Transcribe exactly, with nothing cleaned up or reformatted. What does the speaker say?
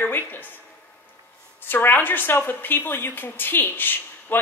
Your weakness. Surround yourself with people you can teach.